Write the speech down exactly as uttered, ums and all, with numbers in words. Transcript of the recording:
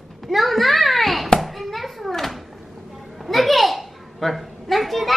No, not. And this one. Look it. Where? Not do that.